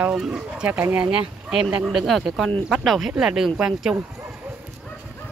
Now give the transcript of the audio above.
Chào cả nhà nha. Em đang đứng ở cái con bắt đầu hết là đường Quang Trung.